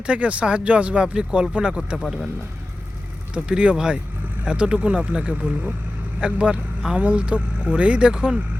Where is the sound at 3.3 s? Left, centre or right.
Centre.